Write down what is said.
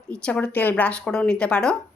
ইচ্ছা করে তেল ব্রাশ করেও নিতে পারো।